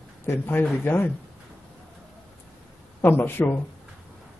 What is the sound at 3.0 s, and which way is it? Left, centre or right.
Speech, left.